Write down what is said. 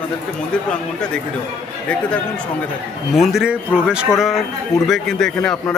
আপনাদেরকে মন্দির প্রাঙ্গণটা দেখিয়ে দেওয়া। দেখতে থাকুন, সঙ্গে থাকুন। মন্দিরে প্রবেশ করার পূর্বে কিন্তু এখানে আপনারা